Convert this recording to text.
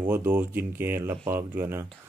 वो दोस्त जिनके अल्लाह पाक जो है ना।